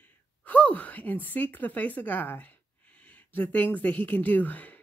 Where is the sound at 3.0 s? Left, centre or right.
Left.